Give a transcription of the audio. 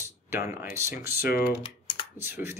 Done, I think so. It's 50.